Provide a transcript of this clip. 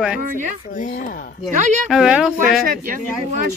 Yeah. Yeah. Oh, yeah. Oh, that'll You can wash fit. it. Yeah, you can wash.